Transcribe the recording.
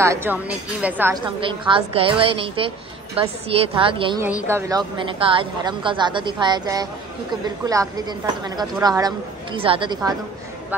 आज जो हमने की, वैसे आज तो हम कहीं ख़ास गए हुए नहीं थे, बस ये था यहीं यहीं का व्लॉग। मैंने कहा आज हरम का ज़्यादा दिखाया जाए क्योंकि बिल्कुल आखिरी दिन था, तो मैंने कहा थोड़ा हरम की ज़्यादा दिखा दूँ।